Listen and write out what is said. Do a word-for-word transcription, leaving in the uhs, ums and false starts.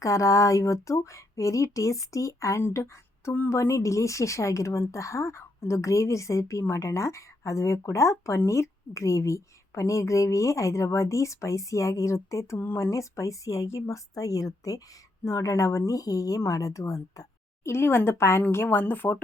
ನಮಸ್ಕಾರ. ಇವತ್ತು very tasty and ತುಂಬಾ ಡಿಲಿಷಿಯಸ್ ಆಗಿರುವಂತಹ ಒಂದು ಗ್ರೇವಿ ರೆಸಿಪಿ ಮಾಡೋಣ. ಅದುವೇ ಕೂಡ ಪನ್ನೀರ್ ಗ್ರೇವಿ. ಪನ್ನೀರ್ ಗ್ರೇವಿ ಹೈದ್ರಾಬಾದಿ ಸ್ಪೈಸಿಯಾಗಿರುತ್ತೆ, ತುಂಬಾ ಸ್ಪೈಸಿಯಾಗಿ ಮಸ್ತಾಗಿರುತ್ತೆ. ನೋಡೋಣ ಬನ್ನಿ ಹೇಗೆ ಮಾಡೋದು ಅಂತ. ಇಲ್ಲಿ ಒಂದು ಪ್ಯಾನ್ಗೆ ಒಂದು ಫೋಟೋ.